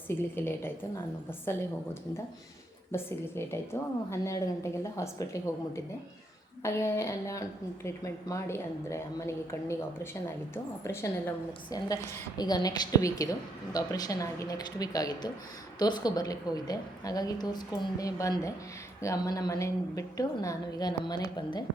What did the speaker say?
ಸಿಗಲಿಕ್ಕೆ ಲೇಟಾಯಿತು. ನಾನು ಬಸ್ಸಲ್ಲೇ ಹೋಗೋದ್ರಿಂದ ಬಸ್ ಸಿಗಲಿಕ್ಕೆ ಲೇಟಾಯಿತು. 12 ಗಂಟೆಗೆಲ್ಲ ಹಾಸ್ಪಿಟ್ಲಿಗೆ ಹೋಗಿ ಮುಟ್ಟಿದ್ದೆ. ಹಾಗೆ ಎಲ್ಲ ಟ್ರೀಟ್ಮೆಂಟ್ ಮಾಡಿ, ಅಂದರೆ ಅಮ್ಮನಿಗೆ ಕಣ್ಣಿಗೆ ಆಪ್ರೇಷನ್ ಆಗಿತ್ತು. ಆಪ್ರೇಷನ್ ಎಲ್ಲ ಮುಗಿಸಿ, ಅಂದರೆ ಈಗ ನೆಕ್ಸ್ಟ್ ವೀಕ್ ಇದು ಆಪ್ರೇಷನ್ ಆಗಿ ನೆಕ್ಸ್ಟ್ ವೀಕ್ ಆಗಿತ್ತು. ತೋರಿಸ್ಕೊ ಬರ್ಲಿಕ್ಕೆ ಹೋಗಿದ್ದೆ. ಹಾಗಾಗಿ ತೋರಿಸ್ಕೊಂಡೇ ಬಂದೆ. ಈಗ ಅಮ್ಮನ ಮನೆ ಬಿಟ್ಟು ನಾನು ಈಗ ನಮ್ಮ ಮನೆಗೆ ಬಂದೆ.